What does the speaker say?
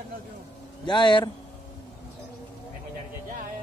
Jair. Emang nyari jair.